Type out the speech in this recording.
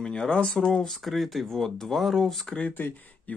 У меня раз ролл вскрытый, вот два ролл вскрытый, и